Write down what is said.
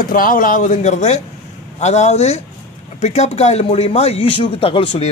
Travel ஆகுதுங்கிறது, அதாவது pickup coil மூலிமா ஈஷுக்கு தகவல் சொல்லி.